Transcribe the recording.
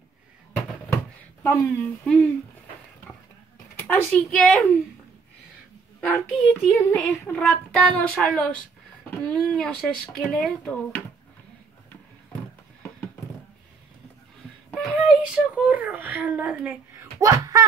Pam. Así que aquí tiene raptados a los niños esqueleto. ¡Ay, socorro! ¡Salvadme!